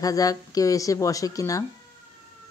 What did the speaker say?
দেখা যাক কেউ এসে বসে কিনা।